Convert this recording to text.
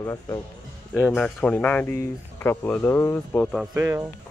That's dope. Air Max 2090s, a couple of those, both on sale.